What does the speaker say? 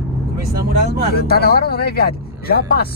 Comecei a namorar, mano. Tá na hora não, né, viado? Já passou.